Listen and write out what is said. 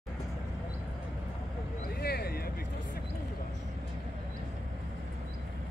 A je, jebi ga. Što se kuvaš?